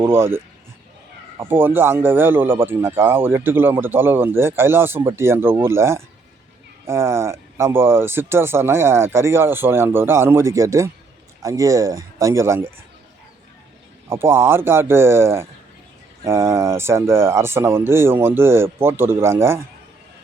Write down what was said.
உருவாகுது. அப்போது வந்து அங்கே வேலூரில் பார்த்திங்கனாக்கா ஒரு 8 கிலோமீட்டர் தொலைவு வந்து கைலாசம்பட்டி என்ற ஊரில் நம்ம சிற்றரசான கரிகால சோழன் என்பவரிடம் அனுமதி கேட்டு அங்கேயே தங்கிடுறாங்க. அப்போது ஆற்காட்டு சேர்ந்த அரசனை வந்து இவங்க வந்து போர் தொடுக்கிறாங்க.